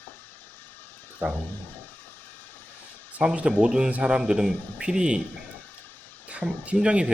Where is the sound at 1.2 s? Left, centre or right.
Right.